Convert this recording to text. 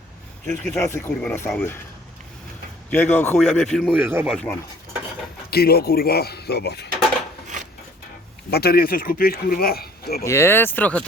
Ciężkie czasy, kurwa, nastały. Jakiego chuja mnie filmuje, zobacz, mam. Kilo, kurwa, zobacz. Baterię chcesz kupić, kurwa? Zobacz. Jest trochę.